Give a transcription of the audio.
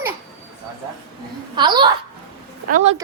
હાલો. હાલો.